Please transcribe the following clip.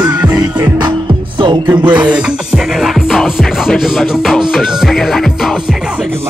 Leaking, soaking wet. Shake it like a salt shaker. Shake it like a salt shaker. Shake it like a salt shaker. Shake it like.